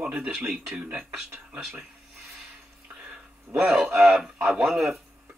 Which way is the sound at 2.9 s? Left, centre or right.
Centre.